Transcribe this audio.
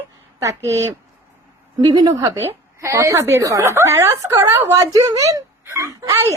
তাকে বিভিন্নভাবে কথা বের করা, হ্যারাস করা। What do you mean? এই।